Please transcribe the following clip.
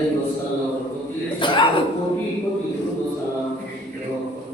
ওয়াসাল্লামের প্রতি কোটি কোটি দরুদ ও সালাম।